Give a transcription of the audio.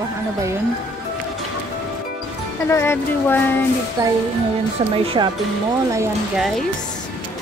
Ano ba yun? Hello everyone! Dito tayo ngayon sa may shopping mall. Ayan guys.